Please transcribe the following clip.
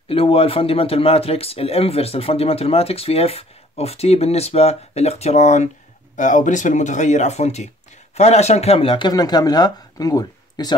اللي هو ال fundamental matrix، ال inverse ال fundamental matrix في F of t بالنسبة للاقتران أو بالنسبة للمتغير عفوا t. فأنا عشان نكاملها، كيف نكاملها؟ بنقول.